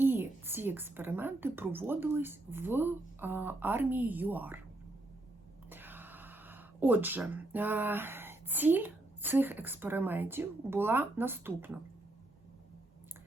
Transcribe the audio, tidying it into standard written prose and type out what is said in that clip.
І ці експерименти проводились в армії ЮАР. Отже, ціль цих експериментів була наступна.